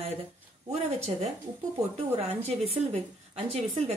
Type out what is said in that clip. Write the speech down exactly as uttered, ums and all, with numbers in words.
இதை ஊற வச்சதை உப்பு போட்டு ஒரு அஞ்சு விசில் அஞ்சு விசில்.